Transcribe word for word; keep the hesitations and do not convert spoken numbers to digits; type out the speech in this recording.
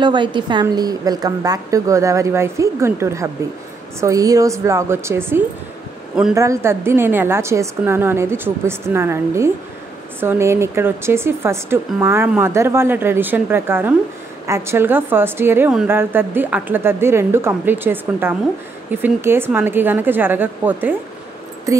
Hello Y T family, welcome back to Godavari wifey Guntur hubby. So ఈరోజు vlog వచ్చేసి ఉండ్రాల తద్ది నేను ఎలా చేసుకున్నాను అనేది చూపిస్తున్నానండి. సో నేను ఇక్కడ వచ్చేసి ఫస్ట్ మా మదర్ వాళ్ళ ట్రెడిషన్ ప్రకారం యాక్చువల్గా ఫస్ట్ ఇయరే ఉండ్రాల తద్ది అట్ల తద్ది రెండు కంప్లీట్ చేసుకుంటాము. If in case మనకి కనుక జరగకపోతే త్రీ